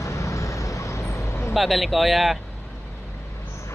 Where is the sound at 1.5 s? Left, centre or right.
Centre.